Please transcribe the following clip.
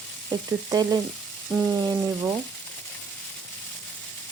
একটু তেলে নিয়ে নিব।